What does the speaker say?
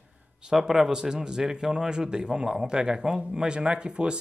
Só para vocês não dizerem que eu não ajudei. Vamos lá, vamos pegar aqui. Vamos imaginar que fosse